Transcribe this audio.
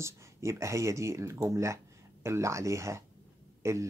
يبقى هي دي الجملة اللي عليها.